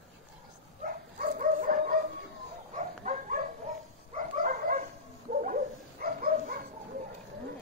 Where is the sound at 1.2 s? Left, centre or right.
Right.